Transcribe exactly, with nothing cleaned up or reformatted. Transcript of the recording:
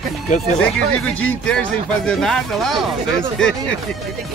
Você que fica o dia inteiro sem fazer nada lá, ó.